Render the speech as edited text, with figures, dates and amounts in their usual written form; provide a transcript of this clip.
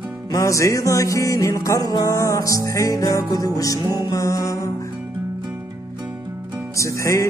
Ma ẓiḍ akkin nqerreḥ, setḥi akked wecmumeḥ. Setḥi.